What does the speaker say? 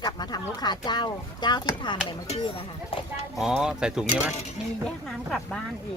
กลับมาทำลูกค้าเจ้าที่ทานไปเมื่อกี้นะคะ อ๋อ ใส่ถุงใช่ไหม มีแยกน้ำกลับบ้านอีก